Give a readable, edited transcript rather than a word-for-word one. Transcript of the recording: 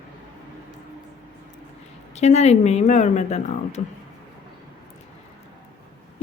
Kenar ilmeğimi örmeden aldım.